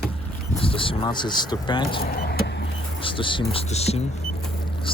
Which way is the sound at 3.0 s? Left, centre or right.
Centre.